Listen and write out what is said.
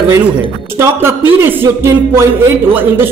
Value है। Stock का P ratio 10.8 व।